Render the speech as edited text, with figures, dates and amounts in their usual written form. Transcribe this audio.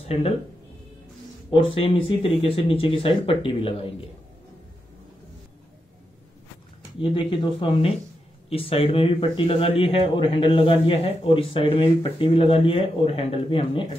Handle, और same इसी तरीके से नीचे की साइड पट्टी भी लगाएंगे। ये देखिए दोस्तों, हमने इस साइड में भी पट्टी लगा ली है और हैंडल लगा लिया है, और इस साइड में भी पट्टी भी लगा ली है और हैंडल भी हमने।